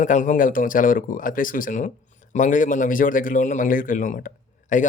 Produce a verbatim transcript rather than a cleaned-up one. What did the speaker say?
కన్ఫర్మ్గా వెళ్తాం చాలా వరకు. ఆ ప్లేస్ చూశాను. మంగళగిరి, మన విజయవాడ దగ్గరలో ఉన్న మంగళగిరికి వెళ్ళాం అన్నమాట. పైగా.